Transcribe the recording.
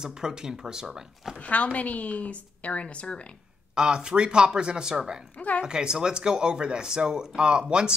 Of protein per serving. How many are in a serving? 3 poppers in a serving. Okay. Okay, so let's go over this. So one